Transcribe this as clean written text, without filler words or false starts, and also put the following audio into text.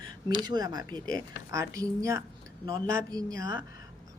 မီးရှို့ရမှာဖြစ်တယ်။ဒီညနော်လပြည့်ည။